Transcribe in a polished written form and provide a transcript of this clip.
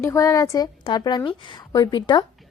হয়ে গেছে। তারপর আমি ওই পিঠটা।